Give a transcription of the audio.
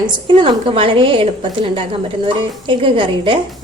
ഇന്ന് നമുക്ക് വളരെ എളുപ്പത്തിൽ ഉണ്ടാക്കാൻ പറ്റുന്ന ഒരു എഗ്ഗ് കറിയുടെ